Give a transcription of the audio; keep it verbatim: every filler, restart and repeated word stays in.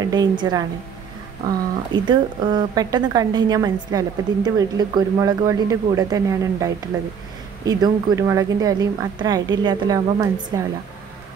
ഡേഞ്ചറാണ്. ഇത് പെട്ടെന്ന് കണ്ടു കഴിഞ്ഞാൽ മനസ്സിലാവില്ല. അപ്പോൾ ഇതിന്റെ വീട്ടിൽ കുരുമുളക് വള്ളീന്റെ കൂടെ തന്നെയാണ് ഉണ്ടായിട്ടുള്ളത്. ഇതും കുരുമുളകിന്റെ ഇലയും അത്ര ഐഡിയ ഇല്ലാത്തതാകുമ്പോൾ മനസ്സിലാവില്ല.